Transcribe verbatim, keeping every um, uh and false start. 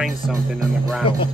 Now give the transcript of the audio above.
Find something in the ground.